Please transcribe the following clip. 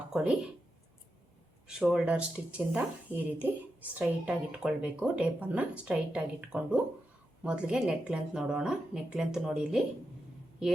ಹಾಕ್ಕೊಳ್ಳಿ. ಶೋಲ್ಡರ್ ಸ್ಟಿಚ್ಚಿಂದ ಈ ರೀತಿ ಸ್ಟ್ರೈಟಾಗಿ ಇಟ್ಕೊಳ್ಬೇಕು. ಟೇಪನ್ನು ಸ್ಟ್ರೈಟಾಗಿ ಇಟ್ಕೊಂಡು ಮೊದಲಿಗೆ ನೆಕ್ ಲೆಂತ್ ನೋಡೋಣ. ನೆಕ್ ಲೆಂತ್ ನೋಡಿ ಇಲ್ಲಿ.